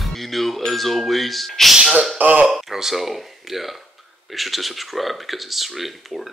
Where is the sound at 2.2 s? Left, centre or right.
Right.